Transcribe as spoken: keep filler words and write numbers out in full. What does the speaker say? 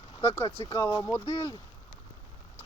Така цікава модель.